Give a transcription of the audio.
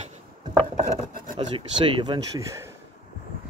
As you can see, eventually.